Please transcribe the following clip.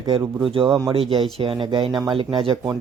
કે રૂબરૂ જોવા મળી જાય છે. અને ગાયના માલિકના જે